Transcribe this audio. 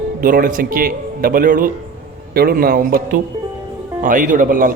ದೂರವಾಣಿ ಸಂಖ್ಯೆ 7779544.